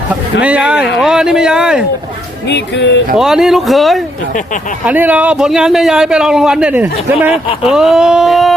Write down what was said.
แม่ยายโอ้นี่แม่ยาย นี่คือ โอ้นี่ลูกเขย อันนี้เราเอาผลงานแม่ยายไปรองรางวัลเนี่ยนี่ใช่ไหมโอ้